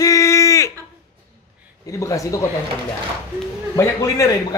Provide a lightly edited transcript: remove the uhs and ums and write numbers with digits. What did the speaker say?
Jadi Bekasi itu kota yang indah. Banyak kuliner ya di Bekasi.